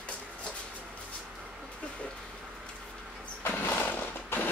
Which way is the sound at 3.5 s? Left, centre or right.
Left.